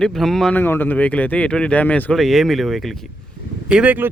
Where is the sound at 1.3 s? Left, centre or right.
Left.